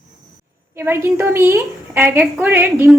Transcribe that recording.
এবার কিন্তু আমি এক এক করে ডিম।